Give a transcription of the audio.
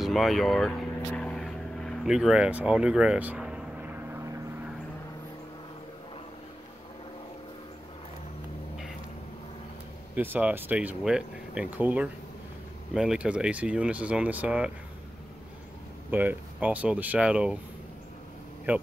This is my yard. New grass, all new grass. This side stays wet and cooler, mainly because the AC units is on this side, but also the shadow helps.